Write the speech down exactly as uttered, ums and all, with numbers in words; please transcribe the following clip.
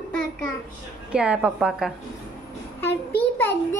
पापा का। क्या है पापा का? Happy birthday.